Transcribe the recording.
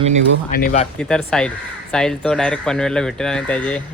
आम्ही निघू आणि बाकी तर साहिल साहिल तो डायरेक्ट पनवेलला भेटेल आणि त्याचे.